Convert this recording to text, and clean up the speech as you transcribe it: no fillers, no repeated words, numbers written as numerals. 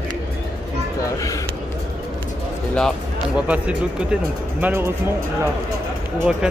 Countach. Et là, on va passer de l'autre côté. Donc malheureusement, la Huracan